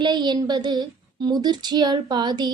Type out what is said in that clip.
என்பது முதிர்ச்சியால் பாதி.